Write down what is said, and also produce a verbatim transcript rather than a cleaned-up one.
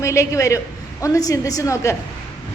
ഭൂമിയിലേക്ക് വരൂ. ഒന്ന് ചിന്തിച്ചു നോക്ക്.